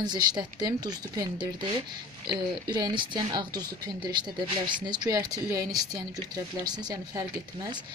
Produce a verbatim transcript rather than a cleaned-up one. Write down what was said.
İşlətdim, duzlu pendirdir. Ürəyini istəyən ağ duzlu pendir işlədə bilərsiniz. Göyərti ürəyini istəyəni götürə bilərsiniz, yəni fərq etməz.